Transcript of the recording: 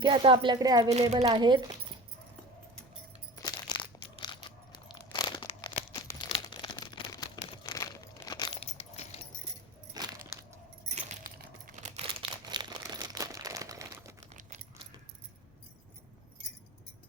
आता आपल्याकडे अवेलेबल आहेत.